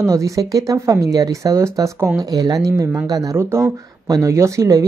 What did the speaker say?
Nos dice: ¿qué tan familiarizado estás con el anime manga Naruto? Bueno, yo sí lo he